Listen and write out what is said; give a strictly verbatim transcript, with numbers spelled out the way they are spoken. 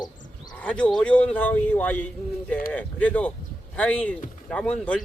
아주 어려운 상황이 와 있는데 그래도 다행히 남은 벌.